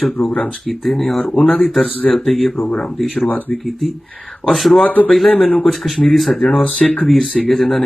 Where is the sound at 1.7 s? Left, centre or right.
Centre.